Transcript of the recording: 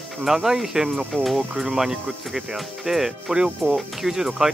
長い辺の方を車にくっつけてあって、これをこう90度回